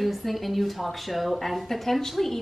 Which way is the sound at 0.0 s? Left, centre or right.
Centre.